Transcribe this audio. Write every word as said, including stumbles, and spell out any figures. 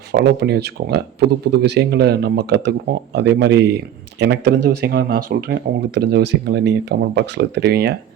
Follow பண்ணி வச்சுக்கோங்க. புது புது விஷயங்களை நம்ம கற்றுக்குறோம். அதே மாதிரி எனக்கு தெரிஞ்ச விஷயங்களை நான் சொல்கிறேன், உங்களுக்கு தெரிஞ்ச விஷயங்களை நீங்கள் கமெண்ட் பாக்ஸில் தெரிவிங்க.